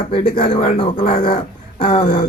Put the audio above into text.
పెళ్లి కాని వాళ్ళని ఒకలాగా.